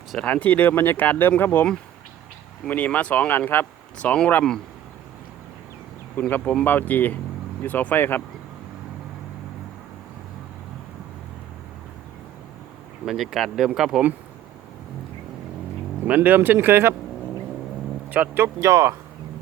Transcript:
สถานที่เดิมบรรยากาศเดิมครับผม มื้อนี้มาสองอันครับสองลำ คุณครับผมเบ้าจีอยู่เสาไฟครับ บรรยากาศเดิมครับผม เหมือนเดิมเช่นเคยครับ ช็อตจกยอ